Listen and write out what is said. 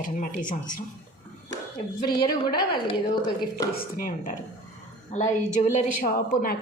అనమాట ఈ సంవత్సరం. ఎవ్రీ ఇయర్ కూడా వాళ్ళు ఏదో ఒక గిఫ్ట్లు ఇస్తూనే ఉంటారు. అలా ఈ జ్యువెలరీ షాపు నాకు.